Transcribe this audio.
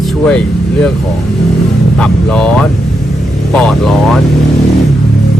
ช่วยเรื่องของ ตับร้อน ปอดร้อน